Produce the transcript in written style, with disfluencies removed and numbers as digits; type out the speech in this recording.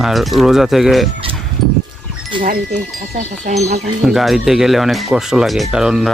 আর রোজা থেকে গাড়িতে গেলে অনেক কষ্ট লাগে, কারণ।